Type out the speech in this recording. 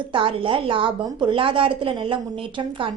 6ல லாபம், பொருளாதாரத்துல நல்ல முன்னேற்றம்.